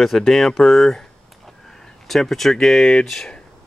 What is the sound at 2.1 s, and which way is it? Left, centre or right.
Speech, centre.